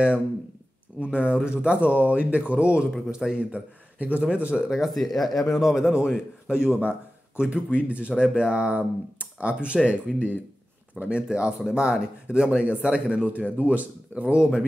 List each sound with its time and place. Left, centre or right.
0.9 s speech: right
3.1 s speech: centre
4.6 s speech: centre
5.6 s speech: centre; by 14.5 s right